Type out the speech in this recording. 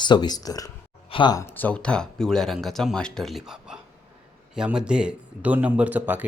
सविस्तर. हा चौथा पिवळ्या रंगाचा मास्टर लिफाफा. यामध्ये 2 नंबरचं पाकिट.